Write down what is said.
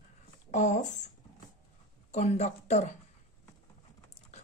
Of conductor.